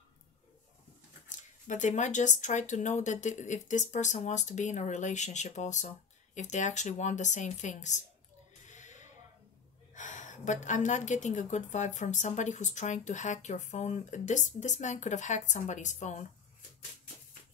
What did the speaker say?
But they might just try to know that if this person wants to be in a relationship also, if they actually want the same things. But I'm not getting a good vibe from somebody who's trying to hack your phone. This man could have hacked somebody's phone.